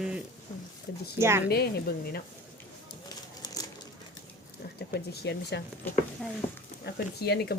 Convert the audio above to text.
เพิ่นสิเขียนหยังเด้ให้เบิ่งนี่เนาะ อ่ะ จักเพิ่นสิเขียนไปซัง ใช่ อ่ะ เพิ่นเขียนนี่ก็